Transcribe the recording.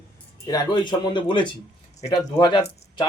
এর আগেও এই সম্বন্ধে বলেছি। এটা 2004।